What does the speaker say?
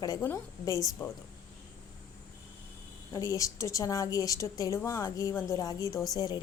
ಕಡೆಗೂ ಬೇಯಿಸ್ಬೋದು. ನೋಡಿ, ಎಷ್ಟು ಚೆನ್ನಾಗಿ, ಎಷ್ಟು ತೆಳುವಾಗಿ ಒಂದು ರಾಗಿ ದೋಸೆ ರೆಡಿ.